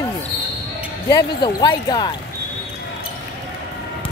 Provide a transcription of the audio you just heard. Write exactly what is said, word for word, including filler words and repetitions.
Devin's a white guy.